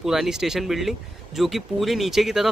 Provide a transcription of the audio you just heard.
पुरानी station building, जो कि पूरी नीचे की तरफ।